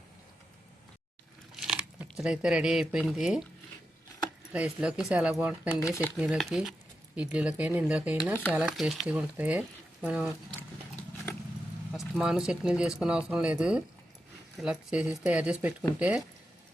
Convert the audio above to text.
పచ్చడి అయితే రెడీ అయిపోయింది. రైస్లోకి చాలా బాగుంటుందండి, చట్నీలోకి, ఇడ్లీలోకైనా ఇందులోకైనా చాలా టేస్టీగా ఉంటుంది. మనం అస్తమాను చట్నీలు చేసుకునే అవసరం లేదు. ఇలా చేసి తయారు చేసి పెట్టుకుంటే.